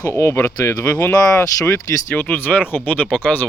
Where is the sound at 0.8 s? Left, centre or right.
Left.